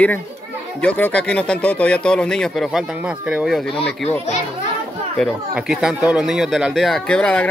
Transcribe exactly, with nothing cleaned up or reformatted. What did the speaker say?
Miren, yo creo que aquí no están todos todavía todos los niños, pero faltan más, creo yo, si no me equivoco. Pero aquí están todos los niños de la aldea Quebrada Grande.